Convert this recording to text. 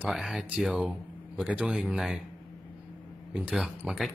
Thoại hai chiều với cái chuông hình này bình thường bằng cách.